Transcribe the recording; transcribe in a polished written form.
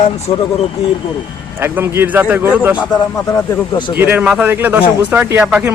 ছোট গরু, গির গরু, একদম গির জাতের গরু। মাথাটা দেখুক দর্শক, গিরের মাথা দেখলে দর্শক বুঝতে পারে টিয়া পাখির।